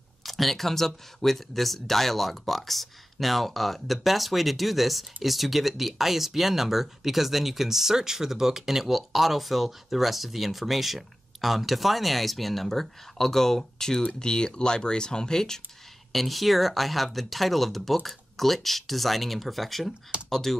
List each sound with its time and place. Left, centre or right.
0.2 s speech: centre